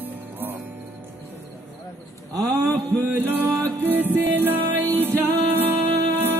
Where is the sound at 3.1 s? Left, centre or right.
Right.